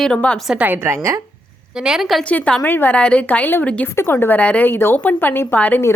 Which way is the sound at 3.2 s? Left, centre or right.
Left.